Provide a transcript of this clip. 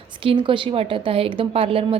Skin कशी वाटत आहे, एकदम पार्लरमध्ये.